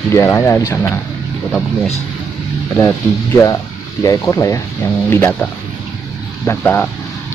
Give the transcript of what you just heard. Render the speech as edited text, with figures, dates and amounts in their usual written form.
Di daerahnya di sana di Kota Bumes ada tiga ekor lah ya yang didata. Data.